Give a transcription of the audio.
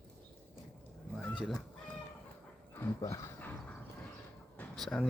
Kumain sila. Ano pa? Saan?